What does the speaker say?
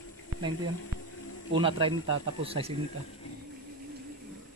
90 yan. Una 30, tapos 60.